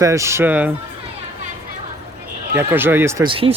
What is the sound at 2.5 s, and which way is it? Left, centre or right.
Speech, centre.